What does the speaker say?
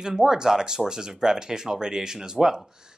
Even more exotic sources of gravitational radiation as well.